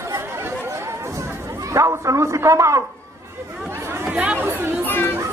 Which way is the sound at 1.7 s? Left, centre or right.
Right.